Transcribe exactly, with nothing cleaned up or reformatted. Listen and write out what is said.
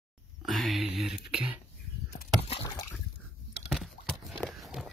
Айде, рибке.